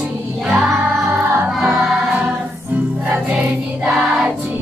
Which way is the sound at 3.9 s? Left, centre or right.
Centre.